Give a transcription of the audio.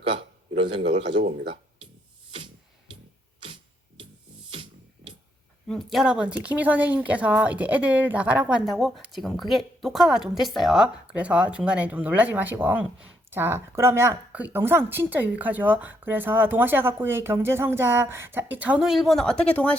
이런 생각을 가져봅니다. 여러분, 지키미 선생님께서 이제 애들 나가라고 한다고 지금 그게 녹화가 좀 됐어요. 그래서 중간에 좀 놀라지 마시고. 자, 그러면 그 영상 진짜 유익하죠. 그래서 동아시아 각국의 경제 성장, 자, 이 전후 일본은 어떻게 동아시아